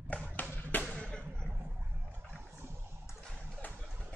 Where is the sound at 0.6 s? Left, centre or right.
Left.